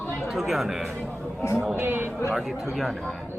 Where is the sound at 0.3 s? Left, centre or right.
Centre.